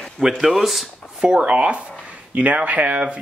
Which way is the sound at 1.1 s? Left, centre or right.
Right.